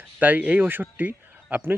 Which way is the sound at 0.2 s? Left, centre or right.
Right.